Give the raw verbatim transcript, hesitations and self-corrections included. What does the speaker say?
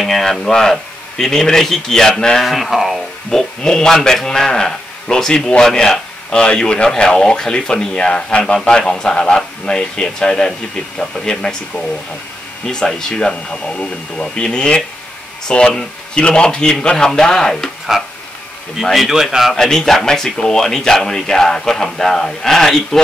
งานว่าปีนี้ไม่ได้ขี้เกียจนะ เอา บุกมุ่งมั่นไปข้างหน้า โรซี่บัวเนี่ยเอ่ออยู่แถวแถวแคลิฟอร์เนีย ทางตอนใต้ของสหรัฐในเขตชายแดนที่ติดกับประเทศเม็กซิโกครับนิสัยเชื่องครับออกลูกเป็นตัว ปีนี้โซนคิโลมอฟทีมก็ทำได้ ครับ เห็นไหม ยินดีด้วยครับ อันนี้จากเม็กซิโก อันนี้จากอเมริกาก็ทำได้ อ่า อีกตัว